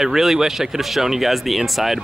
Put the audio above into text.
I really wish I could have shown you guys the inside,